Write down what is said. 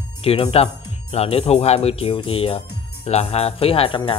Triệu 500 là nếu thu 20 triệu thì là phí 200 ngàn.